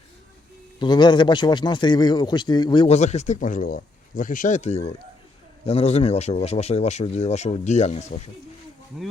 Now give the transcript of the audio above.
Тобто зараз я бачу ваш настрій, і ви хочете, ви його захисник, можливо? Захищаєте його? Я не розумію вашу діяльність вашу.